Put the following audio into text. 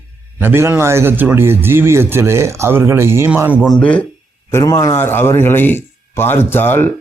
நபிகள் நாயகத்தினுடைய ஜீவியத்திலே அவர்களை ஈமான் கொண்டு பெருமானார் அவர்களை பார்த்தால்.